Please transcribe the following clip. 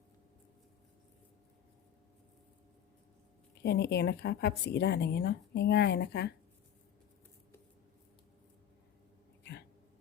แค่นี้เองนะคะ พับสีด้านอย่างนี้เนาะง่ายๆนะคะ